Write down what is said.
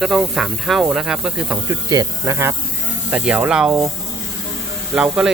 ก็ต้อง 3 เท่านะครับ ก็คือ 2.7 นะครับ แต่เดี๋ยวเราก็เลย